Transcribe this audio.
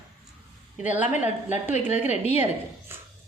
இது எல்லாமே நட்டு வைக்கிறதுக்கு ரெடியாக இருக்குது.